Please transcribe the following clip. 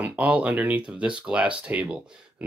All underneath of this glass table.